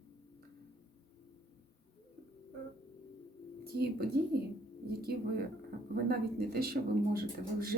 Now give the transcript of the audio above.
Ті події, які ви навіть не те, що ви можете, ви вже.